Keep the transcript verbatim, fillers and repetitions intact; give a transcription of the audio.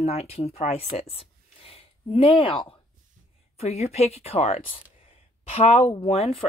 nineteen prices. Now, for your pick cards, pile one for